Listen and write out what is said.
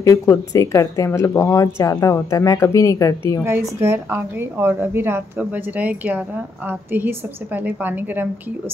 फिर खुद से ही करते हैं, मतलब बहुत ज़्यादा होता है, मैं कभी नहीं करती हूँ। गाइस घर आ गई और अभी रात का बज रहा है 11। आते ही सबसे पहले पानी गर्म की।